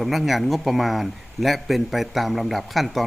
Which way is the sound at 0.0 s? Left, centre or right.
Centre.